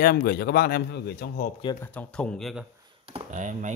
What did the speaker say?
Em gửi cho các bác em gửi trong hộp kia, trong thùng kia cơ. Đấy, máy.